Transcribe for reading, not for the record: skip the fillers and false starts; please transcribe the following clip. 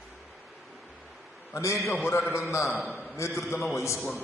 ಅನೇಕ ಹೋರಾಟಗಳನ್ನ ನೇತೃತ್ವನ ವಹಿಸಿಕೊಂಡ್ರು.